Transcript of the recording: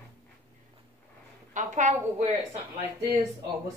I probably would wear it something like this or with